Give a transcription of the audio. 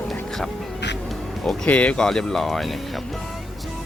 นะครับ โอเคก็เรียบร้อยนะครับผม